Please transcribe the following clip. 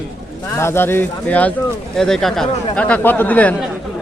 মাঝারি পেঁয়াজ। এদের কাকা, কাকা কত দিলেন?